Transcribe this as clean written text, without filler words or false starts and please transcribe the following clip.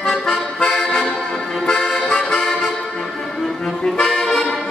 (no speech)